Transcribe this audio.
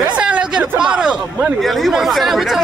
Saying let's get a pot up. Money. Yeah, he want to celebrate.